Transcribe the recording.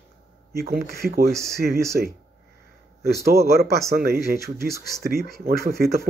E como que ficou esse serviço aí. Eu estou agora passando aí, gente, o disco strip, onde foi feita a